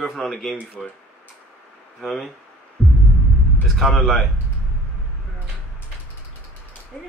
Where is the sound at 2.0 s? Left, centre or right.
Centre.